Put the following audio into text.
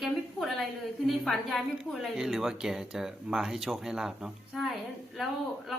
แกไม่พูดอะไรเลย คือในฝันยายไม่พูดอะไรเลย เอ๊ะหรือว่าแกจะมาให้โชคให้ลาภเนาะ ใช่ แล้วเรา